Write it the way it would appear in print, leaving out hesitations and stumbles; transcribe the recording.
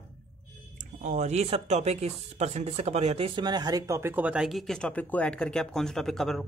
और ये सब टॉपिक इस परसेंटेज से कवर हो जाते हैं। इससे मैंने हर एक टॉपिक को बताया कि किस टॉपिक को ऐड करके आप कौन सा टॉपिक कवर।